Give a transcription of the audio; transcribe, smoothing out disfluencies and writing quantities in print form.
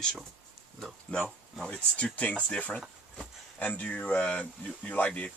Show? No. No, it's two things different. And do you like the